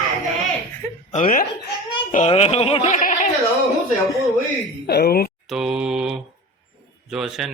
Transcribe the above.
હવે હવે શું છે? પૂરું વહી ગયું. તો જો છે.